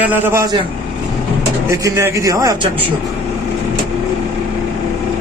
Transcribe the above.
Yerlerde bazen ekinler gidiyor ama yapacak bir şey yok.